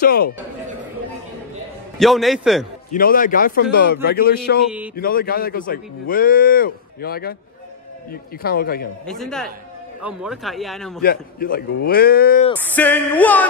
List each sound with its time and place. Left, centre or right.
0.0 s speech: left
2.0 s music: centre
2.9 s speech: left
9.0 s music: centre
11.0 s speech: left
12.5 s music: centre